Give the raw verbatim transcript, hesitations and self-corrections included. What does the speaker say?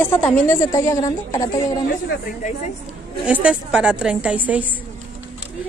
Esta también es de talla grande, para talla grande. Es una treinta y seis. Esta es para treinta y seis.